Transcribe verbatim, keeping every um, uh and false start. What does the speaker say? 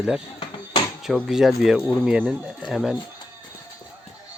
Çok güzel bir yer. Urmiye'nin hemen.